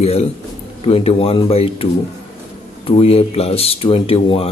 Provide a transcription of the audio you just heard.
21 by 2, 2a plus 21।